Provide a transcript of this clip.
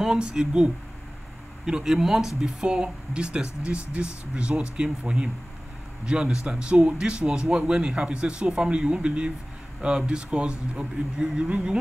Months ago, a month before this test, this result came for him. Do you understand? So this was what when it happened. He said, so family, you won't believe this cause. You won't.